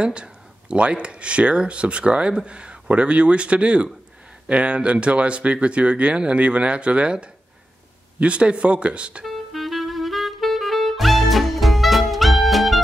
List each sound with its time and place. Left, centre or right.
0.0 s speech: right
9.2 s music: centre